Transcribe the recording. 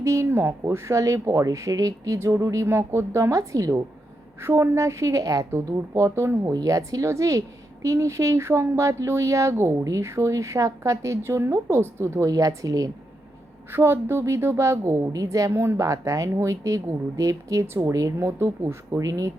দিন মফস্বলে পরেশের একটি জরুরি মকদ্দমা ছিল। সন্ন্যাসীর এত দূর পতন হইয়াছিল যে তিনি সেই সংবাদ লইয়া গৌরীর সহিত সাক্ষাতের জন্য প্রস্তুত হইয়াছিলেন। সদ্য বিধবা গৌরী যেমন বাতায়ন হইতে গুরুদেবকে চোরের মতো পুষ্করিণীর।